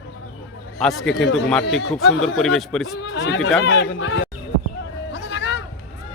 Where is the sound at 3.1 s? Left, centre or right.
Left.